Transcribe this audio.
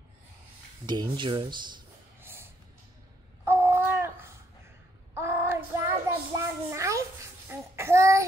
Dangerous. Or grab the black knife and cut.